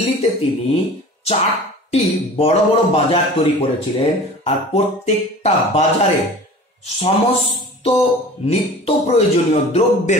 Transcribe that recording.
দিল্লিতে তিনি চারটি বড় বড় বাজার তৈরি করেছিলেন, আর প্রত্যেকটা বাজারে সমস্ত নিত্য প্রয়োজনীয় দ্রব্যের।